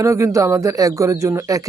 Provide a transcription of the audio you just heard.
কিন্তু আমাদের এক ঘরের জন্য এক।